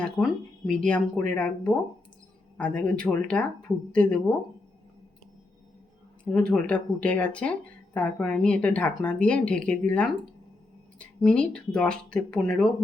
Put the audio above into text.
এখন মিডিয়াম করে রাখবো। আর দেখো ঝোলটা ফুটতে দেবো। ঝোলটা ফুটে গেছে। তারপর আমি এটা ঢাকনা দিয়ে ঢেকে দিলাম মিনিট 10 থেকে 15।